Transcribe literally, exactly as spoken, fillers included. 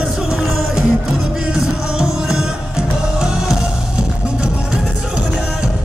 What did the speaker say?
Sola y todo pienso ahora. Oh, nunca paré de soñar.